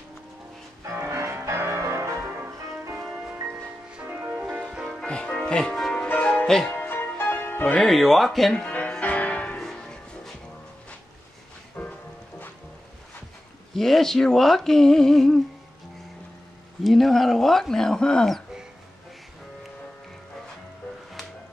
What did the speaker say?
Hey, hey, hey. Well, here, you're walking. Yes, you're walking. You know how to walk now, huh?